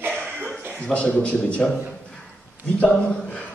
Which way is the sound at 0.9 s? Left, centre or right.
Left.